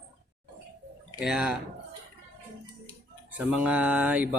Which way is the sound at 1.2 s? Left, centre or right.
Centre.